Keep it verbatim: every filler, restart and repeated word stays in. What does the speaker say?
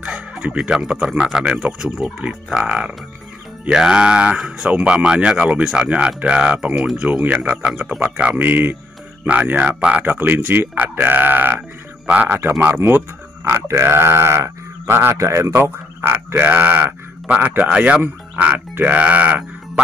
Di bidang peternakan entok jumbo Blitar. Ya, seumpamanya kalau misalnya ada pengunjung yang datang ke tempat kami, nanya, "Pak, ada kelinci?" Ada. "Pak, ada marmut?" Ada. "Pak, ada entok?" Ada. "Pak, ada ayam?" Ada.